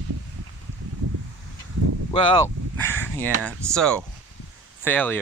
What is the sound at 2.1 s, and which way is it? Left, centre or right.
Speech, centre.